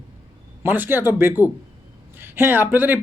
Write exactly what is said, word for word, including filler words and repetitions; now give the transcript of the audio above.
মানুষকে এত বেকুব? হ্যাঁ, আপনাদের এই।